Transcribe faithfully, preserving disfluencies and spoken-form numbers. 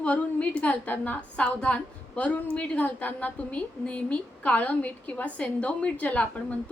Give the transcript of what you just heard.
वरून मीठ घालताना सावधान, वरून मीठ घालताना तुम्ही नेहमी काळं मीठ किंवा सेंधव मीठ ज्याला आपण म्हणतो.